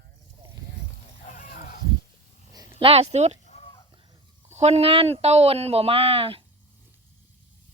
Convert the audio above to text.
ล่าสุด คนงานโตนบ่มา